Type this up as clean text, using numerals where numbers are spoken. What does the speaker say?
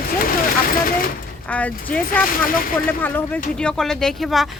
তো আপনাদের যেটা ভালো করলে ভালো হবে, ভিডিও কলে দেখে বা।